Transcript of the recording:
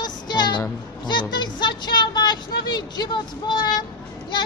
Amen. Že teď začal váš nový život s Bohem.